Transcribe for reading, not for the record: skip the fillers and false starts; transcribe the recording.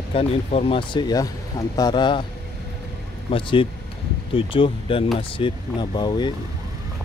Kan informasi ya antara Masjid 7 dan Masjid Nabawi.